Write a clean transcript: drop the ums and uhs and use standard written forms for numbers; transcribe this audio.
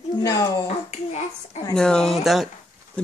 No. No, that.